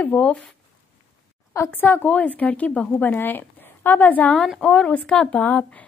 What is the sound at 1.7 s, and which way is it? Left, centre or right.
A woman's voice, left.